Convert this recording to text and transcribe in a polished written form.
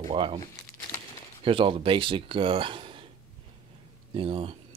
A while. Here's all the basic, you know,